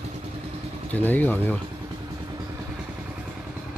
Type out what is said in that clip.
Trên ấy rồi nha.